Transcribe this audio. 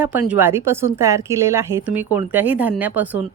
आपण ज्वारीपासून तयार केलेला आहे. तुम्ही कोणत्याही धान्यापासून.